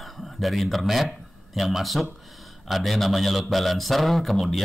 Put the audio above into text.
Dari internet yang masuk ada yang namanya load balancer, kemudian